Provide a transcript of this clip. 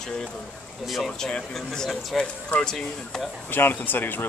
The meal of champions. Yeah, that's right. Protein. And Jonathan said he was really.